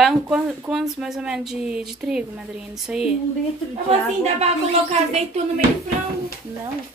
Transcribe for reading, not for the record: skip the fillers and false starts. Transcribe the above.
Quantos mais ou menos de trigo, madrinha, isso aí? Um litro de água. Assim, dá pra colocar azeitona no meio do frango? Não.